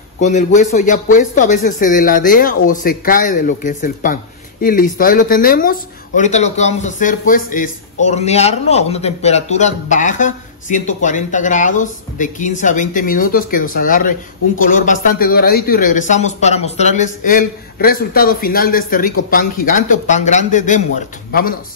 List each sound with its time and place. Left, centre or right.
0.2 s speech: left